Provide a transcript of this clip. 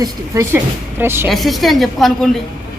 Fresh. Fresh. SST అని చెప్పుకో అనుకోండి.